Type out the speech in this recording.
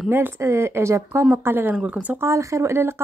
نالت إعجابكم. ما بقى لي غير نقول لكم تبقوا على خير وإلى اللقاء.